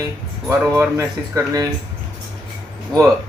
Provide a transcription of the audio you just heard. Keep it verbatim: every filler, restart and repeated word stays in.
वारंवार मेसेज करणे व.